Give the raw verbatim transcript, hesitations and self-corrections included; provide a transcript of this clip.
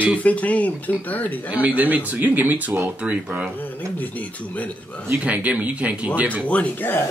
two fifteen, two thirty. Give me, give me two. You can give me two oh three, bro. Yeah, nigga just need two minutes, bro. You can't give me. You can't keep giving. twenty, God.